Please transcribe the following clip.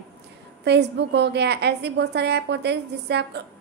Facebook हो गया, ऐसे बहुत सारे ऐप होते हैं जिससे आप।